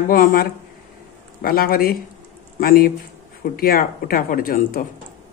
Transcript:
আমার বালা করি মানে ফুটিয়া উঠা পর্যন্ত।